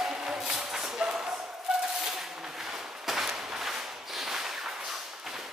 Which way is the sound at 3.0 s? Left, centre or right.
Centre.